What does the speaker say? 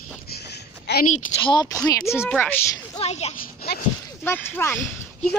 Any tall plants is brush. Elijah, let's run. You